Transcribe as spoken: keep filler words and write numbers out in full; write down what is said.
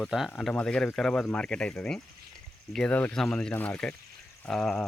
పోతా. అంటే మా దగ్గర వికారాబాద్ మార్కెట్ అవుతుంది, గేదెలకు సంబంధించిన మార్కెట్. ఆ,